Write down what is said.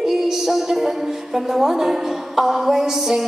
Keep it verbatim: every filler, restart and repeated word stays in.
So different from the one I always sing.